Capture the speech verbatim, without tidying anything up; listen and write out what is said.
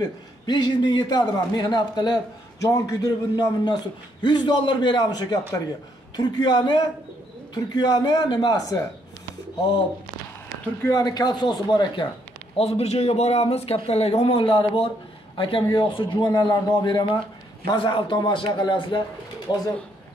besh yuz ming yetadi, man mehnat qilib, jon kuydirib, bundan bundan so'ng yuz dollar beramiz shu kaptarga. Turkiyani Turkiyani nimasi? Hop, Turkiyani kalsosi bor ekan. Hozir bir joyga boramiz, kaptarlar yomonlari bor. Akamga yoqsa juvonalarni olib beraman. Maza qilib tomosha qilasizlar. Hozir.